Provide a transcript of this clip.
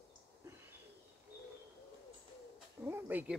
Let me give